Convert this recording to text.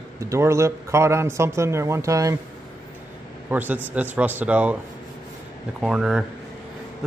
The door lip caught on something at one time. Of course, it's rusted out in the corner.